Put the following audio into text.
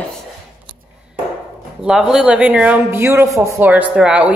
Lovely living room, beautiful floors throughout. We